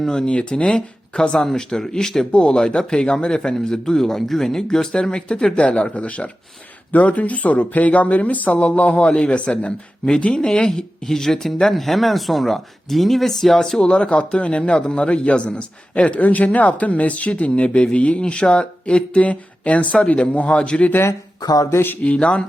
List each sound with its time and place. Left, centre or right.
0.0 s speech: centre
0.3 s a man's voice: left
2.3 s a man's voice: left
13.9 s a man's voice: left
22.0 s speech: left